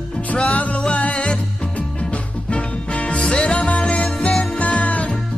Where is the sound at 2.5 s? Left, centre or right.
Left.